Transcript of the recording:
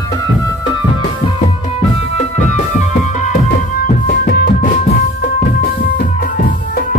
(no speech)